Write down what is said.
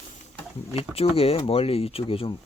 이쪽에 멀리 이쪽에 좀.